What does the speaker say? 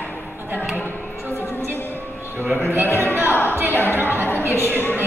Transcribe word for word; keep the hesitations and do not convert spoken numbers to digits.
放在牌桌子中间。 Show 可以 everybody. 看到这两张牌分别是。